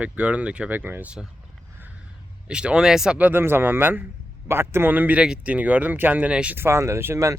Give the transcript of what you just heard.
Köpek gördüm de köpek mevzusu. İşte onu hesapladığım zaman ben baktım onun 1'e gittiğini gördüm. Kendine eşit falan dedim. Şimdi ben